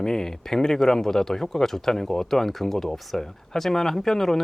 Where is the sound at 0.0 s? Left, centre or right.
Centre.